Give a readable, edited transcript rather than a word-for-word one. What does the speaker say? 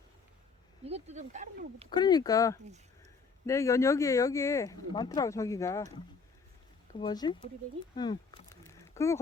이것도 좀 다른 걸로 못. 그러니까 내 여기에 많더라고 저기가. 그 뭐지? 보리뱅이? 응. 그거.